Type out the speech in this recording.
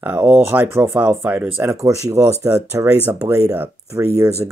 All high-profile fighters. And, of course, she lost to Teresa Bleda 3 years ago.